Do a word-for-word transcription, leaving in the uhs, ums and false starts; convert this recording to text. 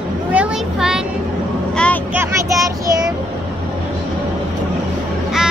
Really fun. Uh, got my dad here.